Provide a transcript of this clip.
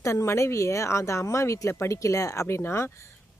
தன் மனைவியை அந்த அம்மா வீட்டில் படிக்கலை அப்படின்னா.